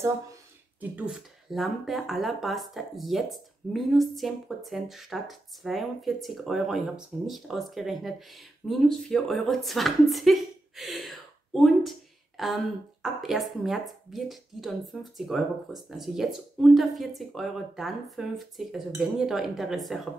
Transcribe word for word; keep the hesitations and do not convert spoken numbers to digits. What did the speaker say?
Also die Duftlampe Alabaster jetzt minus zehn Prozent statt zweiundvierzig Euro. Ich habe es mir nicht ausgerechnet, minus vier Euro zwanzig. Und ähm, ab ersten März wird die dann fünfzig Euro kosten. Also jetzt unter vierzig Euro, dann fünfzig. Also wenn ihr da Interesse habt,